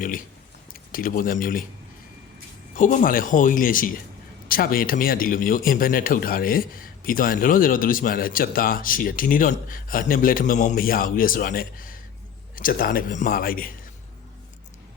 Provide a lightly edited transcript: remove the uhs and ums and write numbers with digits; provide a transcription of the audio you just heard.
မျိုးလေးဒီလိုပုံစံမျိုးလေးဟိုဘက်မှာလည်းဟော်ကြီးလည်းရှိတယ်ချပြီးထမင်းကဒီလိုမျိုး အင်ဘက်နဲ့ထုတ်ထားတယ်ပြီးတော့လောလောဆယ်တော့သူတို့ဆီမှာကြက်သားရှိတယ်ဒီနေ့တော့နှင်ပလဲထမင်းမောင်းမရဘူးတဲ့ဆိုတာနဲ့ကြက်သားနဲ့ပဲမှာလိုက်တယ်။